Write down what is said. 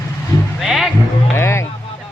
แรง แรง